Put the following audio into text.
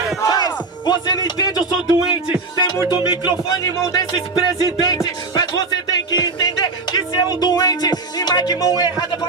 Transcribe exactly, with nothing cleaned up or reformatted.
Mas você não entende, eu sou doente. Tem muito microfone, irmão desses presidentes. Mas você tem que entender que cê é um doente. E Mike, mão errada pra